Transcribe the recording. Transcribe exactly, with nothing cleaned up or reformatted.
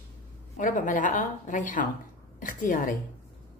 وربع ملعقة ريحان اختياري.